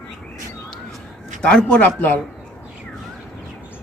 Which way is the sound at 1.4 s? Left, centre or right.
Centre.